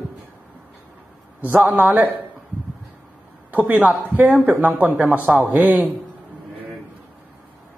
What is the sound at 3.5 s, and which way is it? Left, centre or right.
Speech, centre.